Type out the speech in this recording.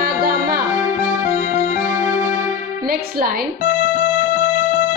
Ga Ma. Next line.